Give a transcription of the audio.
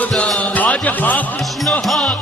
আজ হা কৃষ্ণ হা।